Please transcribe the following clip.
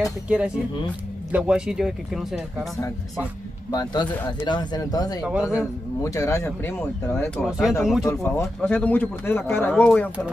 Te quiere decir, le voy a decir yo que no se descara. Exacto, sí. Va, entonces, así lo vamos a hacer entonces. Entonces, muchas gracias, primo, y te lo agradezco bastante, lo siento mucho, por favor. Lo siento mucho por tener la cara de huevo y aunque lo